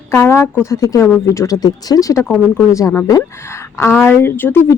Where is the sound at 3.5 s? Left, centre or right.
Left.